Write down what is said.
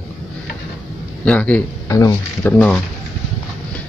Ya ki anu cepno.